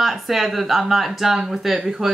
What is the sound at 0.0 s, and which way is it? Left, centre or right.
Speech, centre.